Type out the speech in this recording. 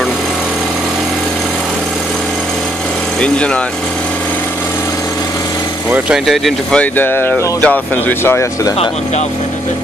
Engine on. We're trying to identify the dolphins we saw yesterday. Common dolphin, is it?